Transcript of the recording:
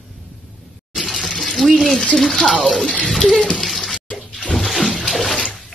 We need some cold.